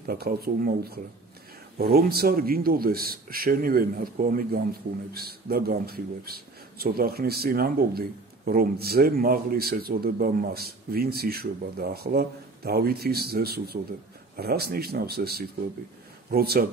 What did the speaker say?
და ქალწულმა უთხრა: რომც არ გინდოდეს, შენივე ნათქვამი გამთხუნებს და გამხილებს. ცოტა ხნის წინ ამბობდი, რომ ძე მაღლის ეწოდება მას, ვინც იშვება და ახლა დავითის ძეს უწოდებ. რას ნიშნავს ეს სიტყვები? როცა.